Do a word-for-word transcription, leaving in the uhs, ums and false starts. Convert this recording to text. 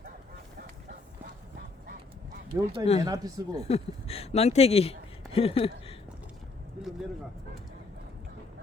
매울땅이 맨 앞에 쓰고 망태기. 일로 내려가.